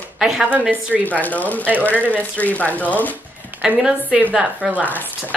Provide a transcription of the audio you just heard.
I have a mystery bundle. I ordered a mystery bundle. I'm gonna save that for last.